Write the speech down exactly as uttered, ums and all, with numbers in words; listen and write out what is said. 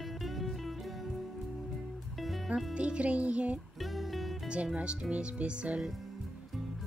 आप देख रही हैं जन्माष्टमी स्पेशल।